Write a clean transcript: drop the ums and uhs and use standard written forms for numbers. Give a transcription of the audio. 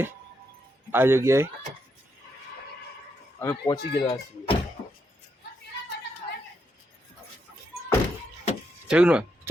આ જગ્યાએ અમે પહોંચી ગયેલા છીએ. થયું ને?